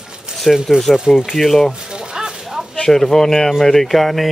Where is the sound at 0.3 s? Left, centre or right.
Right.